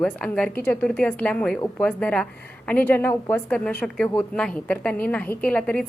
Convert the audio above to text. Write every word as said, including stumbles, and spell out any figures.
दिवस अंगारकी चतुर्थी असल्यामुळे उपवास धरा आणि ज्यांना उपवास करणं शक्य होत नाही तर त्यांनी नाही केला तरी.